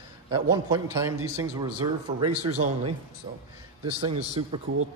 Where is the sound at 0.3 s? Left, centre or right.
Centre.